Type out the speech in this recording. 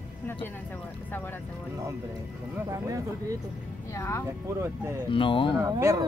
No tienen sabor a cebolla. No, hombre, no es cebolla. Ya. Es puro No. Perro.